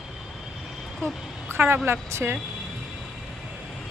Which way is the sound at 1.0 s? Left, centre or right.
Right.